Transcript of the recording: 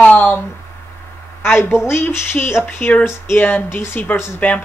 I believe she appears in DC vs.